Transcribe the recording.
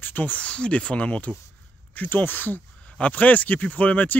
Tu t'en fous des fondamentaux. Tu t'en fous. Après, ce qui est plus problématique,